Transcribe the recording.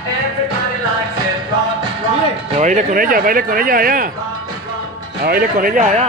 Que baile con ella allá. Baile con ella allá.